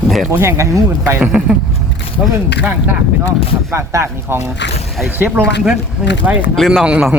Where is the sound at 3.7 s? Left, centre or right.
Right.